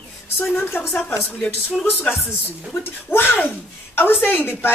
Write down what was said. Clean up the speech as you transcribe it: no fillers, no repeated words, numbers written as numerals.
So namhla kusabhath school yethu sifuna ukusuka sizwile ukuthi why are we saying the